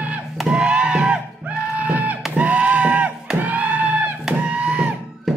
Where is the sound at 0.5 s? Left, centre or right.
Centre.